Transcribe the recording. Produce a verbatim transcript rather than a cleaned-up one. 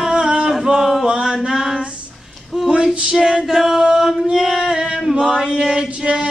Woła nas, pójdźcie do mnie, moje dzieci.